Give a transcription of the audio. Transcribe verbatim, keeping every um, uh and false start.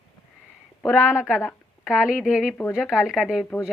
పురాణ కథ: కాళీదేవి పూజ, కాళికాదేవి పూజ.